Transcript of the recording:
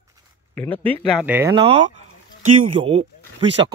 Để nó tiết ra để nó chiêu dụ vi.